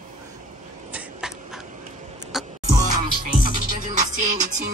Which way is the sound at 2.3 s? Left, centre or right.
Centre.